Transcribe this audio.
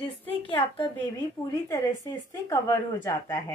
जिससे कि आपका बेबी पूरी तरह से इससे कवर हो जाता है।